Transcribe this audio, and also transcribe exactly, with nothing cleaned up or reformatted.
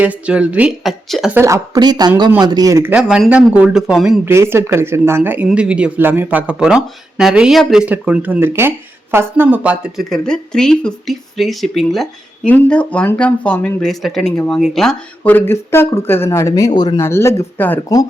S jewellery அச்சு அசல் அப்படியே தங்கம் மாதிரியே இருக்கிற one gram gold forming bracelet collection தாங்க இந்த வீடியோ ஃபுல்லாமே பார்க்க போகிறோம். நிறைய பிரேஸ்லெட் கொண்டு வந்திருக்கேன். ஃபர்ஸ்ட் நம்ம பார்த்துட்டு இருக்கிறது three fifty free ஷிப்பிங்கில் இந்த one gram farming பிரேஸ்லெட்டை நீங்கள் வாங்கிக்கலாம். ஒரு கிஃப்டாக கொடுக்கறதுனாலுமே ஒரு நல்ல கிஃப்டாக இருக்கும்.